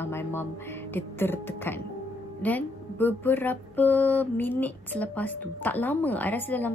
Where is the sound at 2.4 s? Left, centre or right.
Centre.